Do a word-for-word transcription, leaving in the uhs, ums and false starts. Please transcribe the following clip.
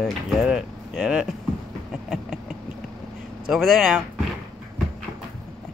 Get it? Get it? It's over there now.